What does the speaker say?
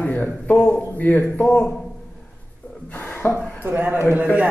To je to. Torej ena galerija.